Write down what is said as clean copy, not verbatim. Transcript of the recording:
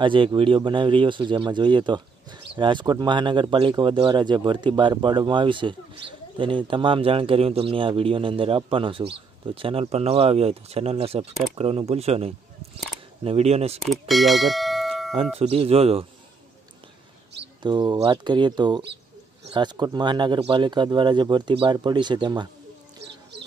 આજે એક વિડીયો બનાવી રહ્યો છું, જેમાં જોઈએ તો રાજકોટ મહાનગરપાલિકા દ્વારા જે ભરતી બહાર પાડવામાં આવી છે તેની તમામ જાણકારી હું તમને આ વિડીયોની અંદર આપવાનો છું. તો ચેનલ પર નવા આવ્યા હોય તો ચેનલને સબસ્ક્રાઈબ કરવાનું ભૂલશો નહીં અને વિડીયોને સ્કીપ કર્યા વગર અંત સુધી જોજો. તો વાત કરીએ તો રાજકોટ મહાનગરપાલિકા દ્વારા જે ભરતી બહાર પડી છે તેમાં